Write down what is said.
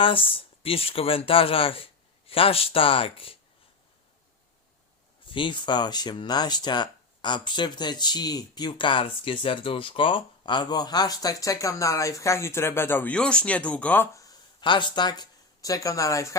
Pisz w komentarzach hashtag FIFA 18, a przypnę ci piłkarskie serduszko, albo hashtag czekam na lifehacki, które będą już niedługo. Hashtag czekam na lifehacki.